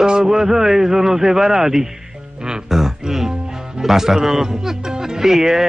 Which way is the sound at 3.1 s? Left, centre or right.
Centre.